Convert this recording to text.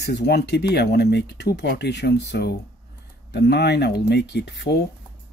This is 1 TB. I want to make two partitions, so the 9 I will make it 4.